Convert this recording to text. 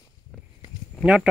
Nyob rau.